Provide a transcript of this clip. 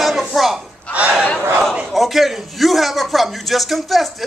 Have a problem. I have a problem. Okay, then you have a problem. You just confessed it.